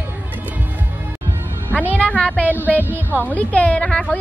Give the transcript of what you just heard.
อันนี้นะคะเป็นเวทีของลิเกนะคะเขา